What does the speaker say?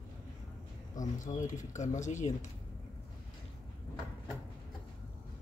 Vamos a verificar la siguiente.